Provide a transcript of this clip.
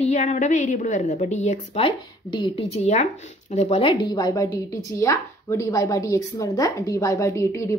ആണ് ഇവിടെ വേരിയബിൾ വരുന്നത്. അപ്പോൾ dx by dt ചെയ്യാം, അതേപോലെ dy by dt ചെയ്യാം. അപ്പോൾ dy by dx എന്ന് പറയുന്നത് dy by dt.